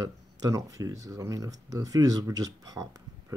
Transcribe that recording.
They're not fuses. I mean, if the fuses would just pop.